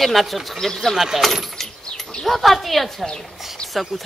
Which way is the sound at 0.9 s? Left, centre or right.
Centre.